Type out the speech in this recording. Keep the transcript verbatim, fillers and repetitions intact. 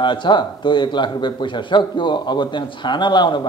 छ, त्यो एक लाख रुपियाँ पैसा सकियो, अब त्यहाँ छाना लाउन।